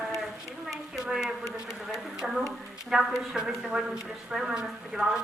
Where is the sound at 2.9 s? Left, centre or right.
Centre.